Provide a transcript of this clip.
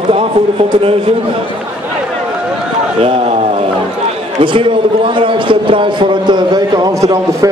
De aanvoerder van Terneuzen. Ja, misschien wel de belangrijkste prijs voor het WK Amsterdam, de.